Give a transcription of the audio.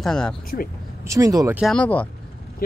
Narxi 3000. 3000 dollar, kami bor.